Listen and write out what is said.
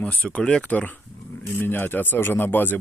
Повністю колектор і міняти, а це вже на базі.